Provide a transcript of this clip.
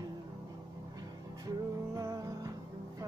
True love.